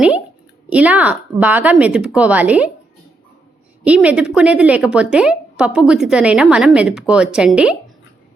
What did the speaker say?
ఇలా బాగా మెదుపుకోవాలి. ఈ మెదుపుకునేది లేకపోతే పప్పు గుత్తితోనైనా మనం మెదుపుకోవచ్చండి.